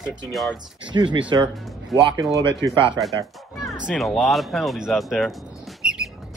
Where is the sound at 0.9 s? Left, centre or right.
Right.